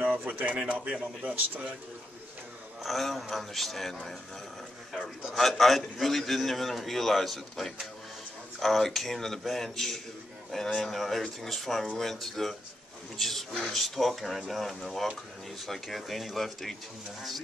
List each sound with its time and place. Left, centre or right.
0.2 s speech: right
1.2 s speech: right
2.8 s a man's voice: centre
5.3 s a man's voice: centre